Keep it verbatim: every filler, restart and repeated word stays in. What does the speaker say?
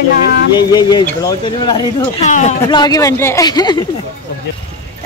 ये ये ये ब्लॉग तो नहीं बना रही तू? हाँ, ब्लॉग ही बन रहे हैं।